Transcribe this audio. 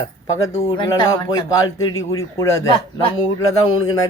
பக்கத்து வீட்லலாம் போய் பால் திருடி குடிக்கக்கூடாது. நம்ம வீட்டில் தான் உனக்கு நிறைய.